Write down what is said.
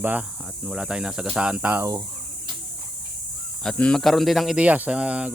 At wala tayong nasagasaan tao. At magkaroon din ng ideya sa.